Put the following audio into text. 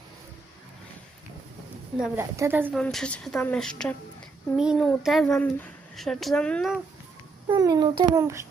Dobra, teraz wam przeczytam jeszcze minutę, wam przeczytam, no minutę wam.